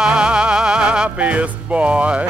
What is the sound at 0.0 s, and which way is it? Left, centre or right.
Music, right.